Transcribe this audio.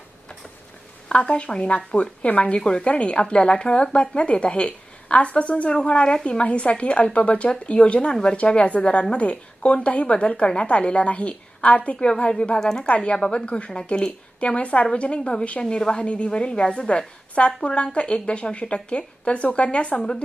आकाशवाणी नागपूर, हेमांगी कुलकर्णी आपल्याला ठळक बातम्या देत आहे. आजपासून सुरू होणाऱ्या तिमाहीसाठी अल्पबचत योजनांवरच्या व्याजदरांमध्ये कोणताही बदल करण्यात आलेला नाही. आर्थिक व्यवहार विभागानं काल याबाबत घोषणा केली. त्यामुळे सार्वजनिक भविष्य निर्वाह निधीवरील व्याजदर 7.1% तर सुकन्या समृद्धी.